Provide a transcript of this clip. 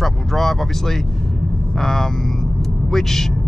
Front wheel drive, obviously, which